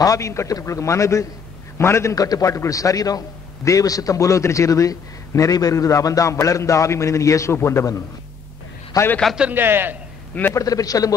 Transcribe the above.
ஆவியின் கட்டுப்பாட்டுக்குள் மனது, மனதின் கட்டுப்பாட்டுக்குள் சரீரம், தேவ சித்தம் பூலோகத்தில் செய்கிறது நிறைவேறுகிறது. அவன்தான் வளர்ந்த ஆவி மனிதன், இயேசு போன்றவன். ஆகவே கர்த்தருங்க இந்த படத்தில் பற்றி சொல்லும்.